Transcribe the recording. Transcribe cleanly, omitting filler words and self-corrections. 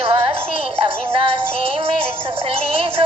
वासी अविनाशी मेरी सुध लीजो।